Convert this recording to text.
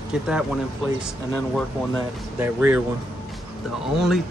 Get that one in place and then work on that rear one. The only